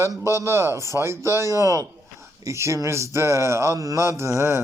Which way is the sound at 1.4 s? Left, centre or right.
Left.